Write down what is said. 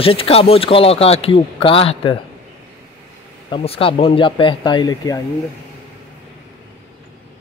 A gente acabou de colocar aqui o cárter. Estamos acabando de apertar ele aqui ainda.